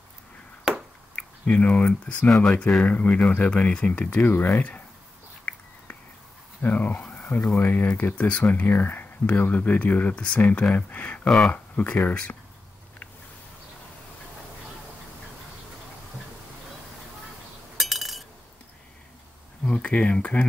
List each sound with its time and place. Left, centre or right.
1.1 s speech: left
2.2 s speech: centre
2.8 s speech: left
6.6 s speech: left
7.0 s a sound: centre
7.5 s speech: left
11.2 s speech: centre
11.5 s speech: left
17.7 s clink: centre
19.6 s speech: left